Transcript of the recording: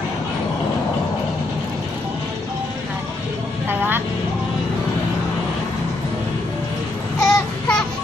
係嘛？